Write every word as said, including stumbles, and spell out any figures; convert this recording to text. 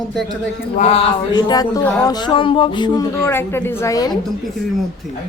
মধ্যে একটা দেখেন। ওয়াও, এটা তো অসম্ভব সুন্দর একটা ডিজাইন। একদম পৃথিবীর মধ্যে।